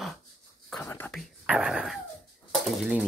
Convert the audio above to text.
Come on, puppy. Angelini.